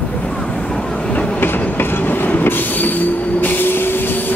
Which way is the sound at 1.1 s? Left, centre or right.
Left.